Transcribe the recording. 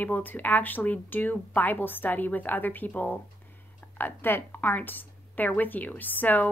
Able to actually do Bible study with other people that aren't there with you. So.